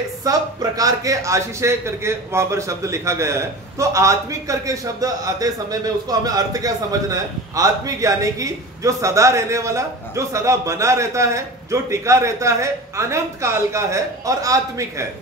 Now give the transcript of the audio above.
सब प्रकार के आशीषें करके वहां पर शब्द लिखा गया है। तो आत्मिक करके शब्द आते समय में उसको हमें अर्थ क्या समझना है? आत्मिक यानी कि जो सदा रहने वाला, जो सदा बना रहता है, जो टिका रहता है, अनंत काल का है और आत्मिक है।